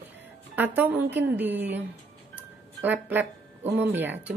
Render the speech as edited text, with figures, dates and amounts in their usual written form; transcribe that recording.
Atau mungkin di lab-lab umum ya.